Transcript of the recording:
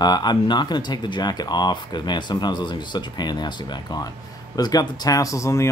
I'm not going to take the jacket off because, man, sometimes those things are such a pain in the ass to get back on. But it's got the tassels on the